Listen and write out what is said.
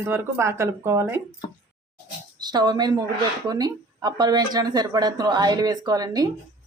వరకు బాగా కలుపుకోవాలి. స్టవ్ మీద మూగుడు పెట్టుకొని అప్పాలు వేయించడానికి సరిపడేంత ఆయిల్ వేసుకోవాలండి.